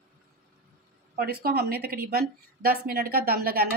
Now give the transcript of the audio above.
और इसको हमने तकरीबन 10 मिनट का दम लगाना।